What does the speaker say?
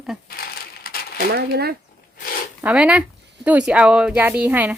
แต่มาอยู่นะ เอาไหมนะตู้สิเอายาดีให้นะ